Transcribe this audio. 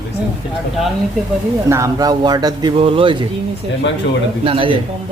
আর ডাল নিতে পারি। না, আমরা অর্ডার দিব হলো এই যে মাংস অর্ডার না না, যে।